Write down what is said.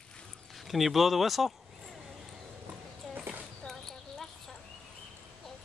Can you blow the whistle?